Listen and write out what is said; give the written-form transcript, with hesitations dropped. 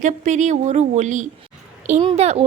மிகப்பெரிய ஒரு ஒளி. இந்த.